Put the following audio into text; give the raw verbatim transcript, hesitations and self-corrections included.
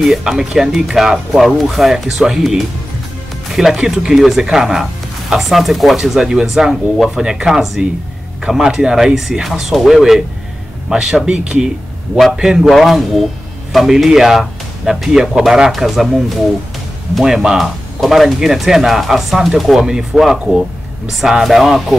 Amekiandika kwa lugha ya Kiswahili, kila kitu kiliwezekana. Asante kwa wachezaji wenzangu, wafanyakazi, kamati na rais, haswa wewe, mashabiki wapendwa wangu, familia na pia kwa baraka za Mungu mwema. Kwa mara nyingine tena, asante kwa uaminifu wako, msaada wako.